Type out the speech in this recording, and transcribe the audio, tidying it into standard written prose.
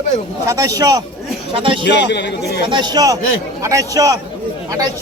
2700, 2700, 2700, 2800, 2800।